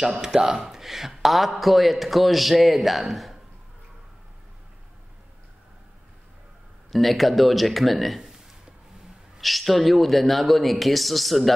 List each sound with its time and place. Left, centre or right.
0.0 s a man's voice: centre
6.9 s a man's voice: centre
9.4 s a man's voice: centre